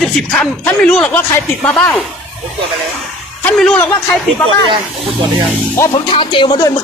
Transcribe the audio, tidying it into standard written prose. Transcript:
10คันท่านไม่รู้หรอกว่าใครติดมาบ้าง ผมตรวจไปแล้ว ท่านไม่รู้หรอกว่าใครติดมาบ้าง คุณตรวจหรือยัง อ๋อผมทาเจลมาด้วยเมื่อ